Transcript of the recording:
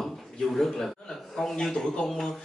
Du rất là con nhiêu tuổi con.